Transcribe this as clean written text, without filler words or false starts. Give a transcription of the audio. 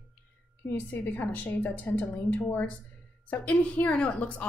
Can you see the kind of shades I tend to lean towards? So in here, I know it looks